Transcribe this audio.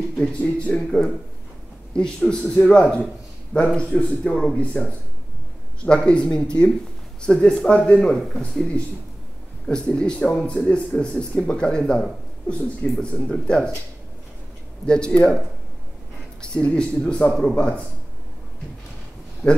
Pe cei ce încă ei știu să se roage, dar nu știu să teologisească. Și dacă îi smintim, să despart de noi, ca stiliștii. Că stiliștii au înțeles că se schimbă calendarul. Nu se schimbă, se îndreptează. De aceea, stiliștii nu sunt aprobați.